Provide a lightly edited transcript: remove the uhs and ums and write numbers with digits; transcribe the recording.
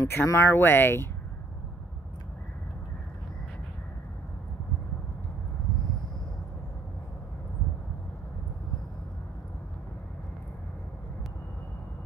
Come our way.